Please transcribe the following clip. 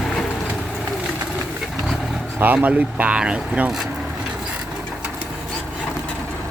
พามาลุยป่าหน่อยพี่น้อง